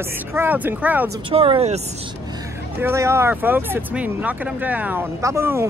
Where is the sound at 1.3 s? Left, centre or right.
Centre.